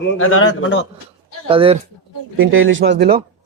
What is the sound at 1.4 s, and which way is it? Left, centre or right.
Speech, centre.